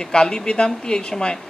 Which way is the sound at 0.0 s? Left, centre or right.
Left.